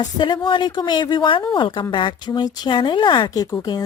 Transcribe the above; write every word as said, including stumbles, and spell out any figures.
আসসালামু আলাইকুম everyone, welcome back to my channel R K cooking.